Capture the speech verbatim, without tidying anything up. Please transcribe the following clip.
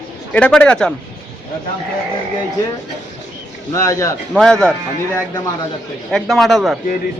এটা কয় টাকা চান? এটার দাম আপনার গিয়েছে নয় হাজার। নয় হাজার। আর নিলে একদম আট হাজার টাকা। একদম আট হাজার। কেজি।